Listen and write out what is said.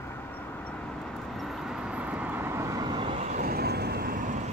(no speech)